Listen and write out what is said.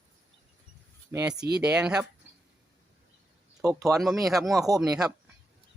แม่สีแดงครับ ทกถอนบ่มีครับงัวโคมนี่ครับ